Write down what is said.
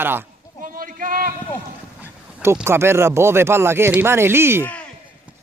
Tocca per Bove, palla che rimane lì.